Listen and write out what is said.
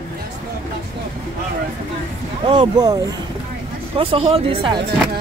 Oh boy. Also hold this hat.